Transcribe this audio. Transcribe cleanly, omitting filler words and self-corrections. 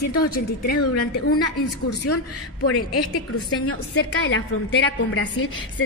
1983, durante una excursión por el este cruceño cerca de la frontera con Brasil, se